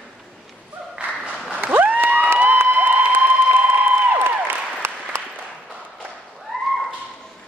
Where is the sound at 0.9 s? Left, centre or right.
Right.